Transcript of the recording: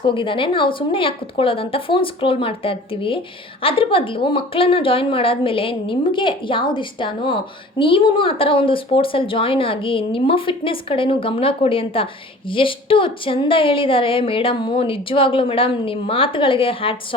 ಹೋಗಿದ್ದಾನೆ, ನಾವು ಸುಮ್ಮನೆ ಯಾಕೆ ಕುತ್ಕೊಳ್ಳೋದಂತ ಫೋನ್ ಸ್ಕ್ರೋಲ್ ಮಾಡ್ತಾ ಇರ್ತೀವಿ. ಅದ್ರ ಬದಲು ಮಕ್ಕಳನ್ನ ಜಾಯಿನ್ ಮಾಡಾದಮೇಲೆ ನಿಮಗೆ ಯಾವ್ದು ಇಷ್ಟನೋ ನೀವೂ ಆ ಥರ ಒಂದು ಸ್ಪೋರ್ಟ್ಸಲ್ಲಿ ಜಾಯ್ನ್ ಆಗಿ ನಿಮ್ಮ ಫಿಟ್ನೆಸ್ ಕಡೆಯೂ ಗಮನ ಕೊಡಿ ಅಂತ ಎಷ್ಟು ಚೆಂದ ಹೇಳಿದ್ದಾರೆ ಮೇಡಮ್ಮು. ನಿಜವಾಗ್ಲೂ ಮೇಡಮ್, ನಿಮ್ಮ ಮಾತುಗಳಿಗೆ ಹ್ಯಾಟ್ಸ್.